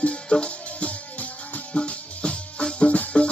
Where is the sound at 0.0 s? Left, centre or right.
Left.